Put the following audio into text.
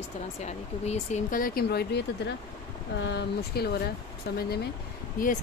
इस तरह से आ रही है, क्योंकि ये सेम कलर की एम्ब्रॉयडरी है तो ज़रा मुश्किल हो रहा है समझने में। ये।